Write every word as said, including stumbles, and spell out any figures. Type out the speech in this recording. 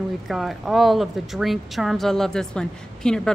We've got all of the drink charms. I love this one. Peanut butter.